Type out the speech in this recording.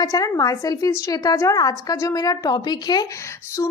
Channel, myself is Shweta Jha. और आज का जो मेरा टॉपिक है।